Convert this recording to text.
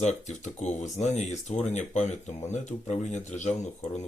Актів такого визнання є створення пам'ятної монети Управління державної охорони.